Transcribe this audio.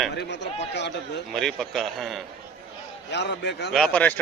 ಮರಿ ಮಾತ್ರ ಪಕ್ಕ ಆಟದ್ದು. ಮರಿ ಪಕ್ಕ. ಯಾರ ಬೇಕಾ? ವ್ಯಾಪಾರ ಎಷ್ಟು?